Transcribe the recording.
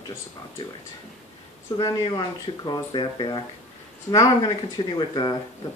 Just about do it. So then you want to close that back. So now I'm going to continue with the